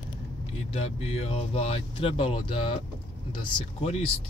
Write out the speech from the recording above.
I da bi trebalo da se koristi.